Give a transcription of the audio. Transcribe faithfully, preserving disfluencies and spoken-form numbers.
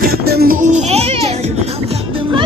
Evet.